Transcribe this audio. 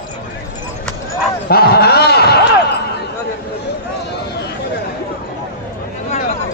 ఆహా!